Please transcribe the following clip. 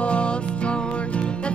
Hawthorn.